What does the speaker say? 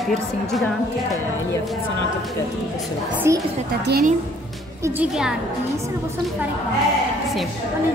Piercing gigante che è lì affezionato, aspetta, ti posso Sì, aspetta, tieni. I giganti se lo possono fare qua. Sì. Quando